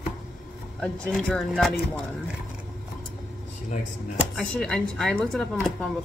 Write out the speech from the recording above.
A ginger nutty one. She likes nuts. I looked it up on my phone before.